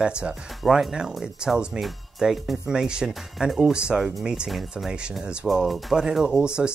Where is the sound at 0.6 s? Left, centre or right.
Centre.